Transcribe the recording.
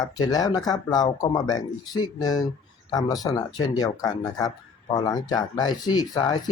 เสร็จแล้วนะครับเราก็มาแบ่งอีกซีกหนึ่งทำลักษณะเช่นเดียวกันนะครับ พอหลังจากได้ซีกซ้าย